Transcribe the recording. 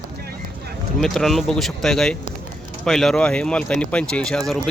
तर मित्रांनो, बघू शकताय गाय पहिला रो आहे. मालकांनी 85,000 रुपये.